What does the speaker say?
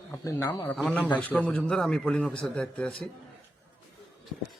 আপনার নাম আর আপনি কি দায়িত্বে আমার নাম ভাস্কর মজুমদার, আমি পোলিং অফিসার দায়িত্বে আছি।